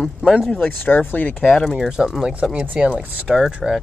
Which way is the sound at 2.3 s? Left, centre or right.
Right.